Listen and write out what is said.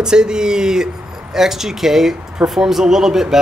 I'd say the XGK performs a little bit better.